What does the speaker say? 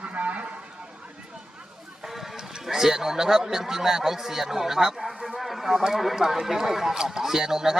เสียหนุ่มนะครับ เป็นทีมงานของเสียหนุ่มนะครับ เสียหนุ่มนะครับ